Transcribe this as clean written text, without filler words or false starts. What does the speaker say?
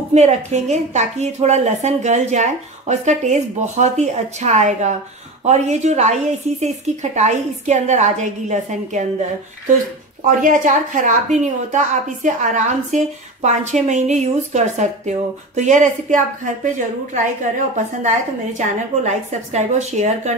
में रखेंगे ताकि ये थोड़ा लहसुन गल जाए और इसका टेस्ट बहुत ही अच्छा आएगा। और ये जो राई है इसी से इसकी खटाई इसके अंदर आ जाएगी लहसुन के अंदर। तो और ये अचार ख़राब भी नहीं होता, आप इसे आराम से 5-6 महीने यूज़ कर सकते हो। तो यह रेसिपी आप घर पे ज़रूर ट्राई करें और पसंद आए तो मेरे चैनल को लाइक, सब्सक्राइब और शेयर करना।